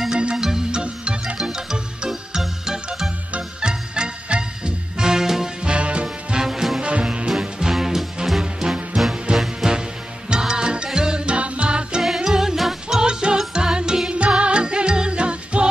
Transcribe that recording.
Makeruna, Makeruna, Osho-san ni Makeruna.